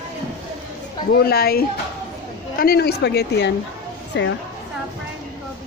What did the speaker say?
Gulay. Kaninong spaghetti yan? Sa'yo? Sa friend ko.